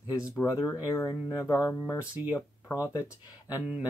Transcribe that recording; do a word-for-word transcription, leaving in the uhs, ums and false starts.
His brother Aaron of our mercy a prophet and